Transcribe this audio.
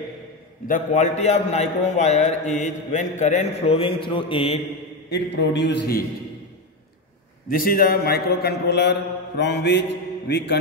The quality of nichrome wire is when current flowing through it, it produces heat. This is a microcontroller from which we